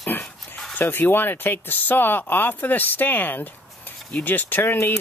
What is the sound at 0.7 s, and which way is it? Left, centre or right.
Speech, left.